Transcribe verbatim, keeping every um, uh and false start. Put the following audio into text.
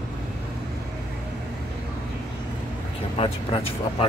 Aqui a parte prática, a parte